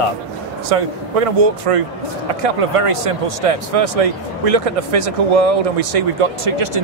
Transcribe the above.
So we're going to walk through a couple of very simple steps. Firstly, we look at the physical world and we see we've got two, just in